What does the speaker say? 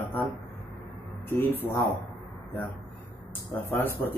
Menggunakan Zhuyin Fuhao ya. Pelafalan seperti